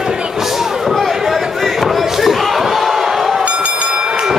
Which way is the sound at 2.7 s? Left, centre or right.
Centre.